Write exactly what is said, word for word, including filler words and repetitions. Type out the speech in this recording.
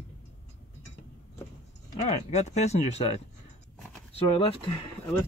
All right, I got the passenger side. So I left I left.